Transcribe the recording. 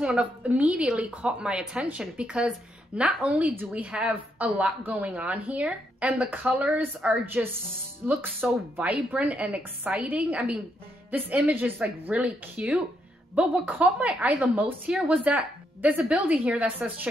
One immediately caught my attention because not only do we have a lot going on here, and the colors are just look so vibrant and exciting. I mean, this image is like really cute, but what caught my eye the most here was that there's a building here that says.